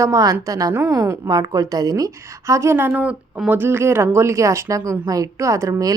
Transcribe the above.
ಅಂತ ನಾನು ಮಾಡ್ಕೊಳ್ತಾ ಇದ್ದೀನಿ. ಹಾಗೆ ನಾನು ಮೊದಲಿಗೆ ರಂಗೋಲಿಗೆ ಅರಿಶಿನ ಕುಂಕುಮ ಇಟ್ಟು ಅದ್ರ ಮೇಲೆ.